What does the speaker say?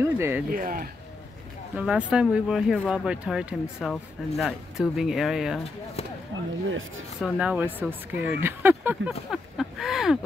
You did. Yeah. The last time we were here, Robert hurt himself in that tubing area. On the lift. So now we're so scared.